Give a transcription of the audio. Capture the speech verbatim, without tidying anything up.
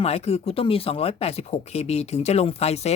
หมายคือคุณต้องมี สองร้อยแปดสิบหก เค บี ถึงจะลงไฟล์ save.